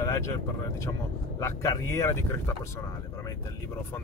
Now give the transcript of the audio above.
Leggere per, diciamo, la carriera di crescita personale, veramente il libro fondamentale.